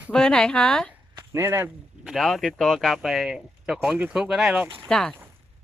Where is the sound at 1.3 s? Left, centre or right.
Right.